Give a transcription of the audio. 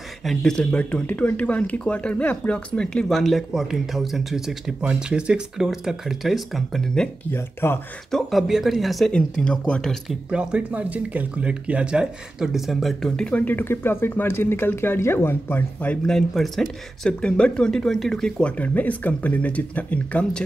And दिसंबर 2021 की quarter में approximately 1,14,360.36 crore का खर्चा इस कंपनी ने किया था। तो अभी अगर यहाँ से इन तीनों क्वार्टर्स की profit margin calculate किया जाए तो दिसंबर 2022 की प्रॉफिट मार्जिन निकल के आ रही है 1.59%। सितंबर 2022 की क्वार्टर में इस कंपनी ने जितना इनकम